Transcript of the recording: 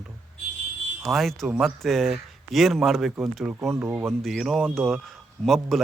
ಆಯಿತು, ಮತ್ತೆ ಏನು ಮಾಡಬೇಕು ಅಂತ ತಿಳ್ಕೊಂಡು ಒಂದು ಏನೋ ಒಂದು ಮಬ್ಬು.